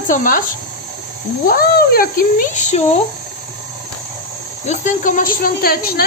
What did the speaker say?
Co masz? Wow, jaki misiu! Justynko, masz świąteczne?